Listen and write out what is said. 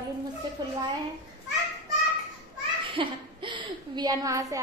मुझसे खुलवाए हैं। वियान वहाँ से।